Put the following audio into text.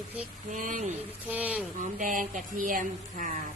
พริก แห้ง มีพริกแห้ง หอมแดงกระเทียมข่า